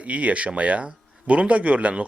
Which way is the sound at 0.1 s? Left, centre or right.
Right.